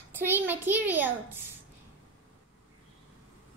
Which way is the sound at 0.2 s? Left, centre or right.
Centre.